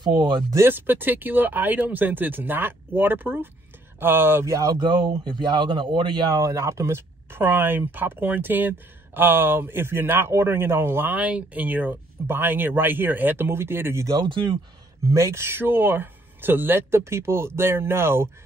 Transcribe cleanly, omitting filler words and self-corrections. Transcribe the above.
For this particular item, since it's not waterproof, if y'all gonna order y'all an Optimus Prime popcorn tin, if you're not ordering it online and you're buying it right here at the movie theater you go to, make sure to let the people there know.